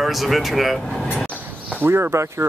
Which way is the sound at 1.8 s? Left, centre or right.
Right.